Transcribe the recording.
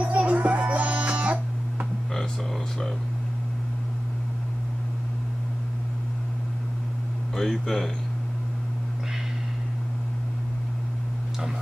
That song slapping. What you think? I'm